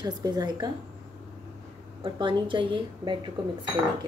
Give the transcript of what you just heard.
हस्बे ज़ायका, और पानी चाहिए बैटर को मिक्स करने के।